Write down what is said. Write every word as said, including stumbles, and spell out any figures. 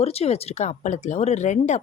பொரிச்சு வச்சுருக்க அப்பளத்தில் ஒரு ரெண்டு.